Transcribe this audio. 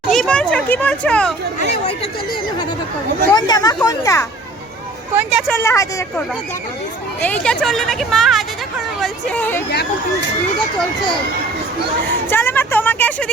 কি বলছো, কি বলছো? আরে ওইটা চলি আমি হার্ট অ্যাটাক করবো। কোনটা মা, কোনটা কোনটা চললে হার্ট অ্যাটাক করবা? এইটা চললে নাকি মা হার্ট অ্যাটাক করবে বলছে। এখন কি স্পিডে চলছে। চলো মা, তোমাকে শুধু।